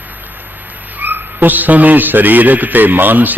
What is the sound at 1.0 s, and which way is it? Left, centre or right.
A man's voice, right.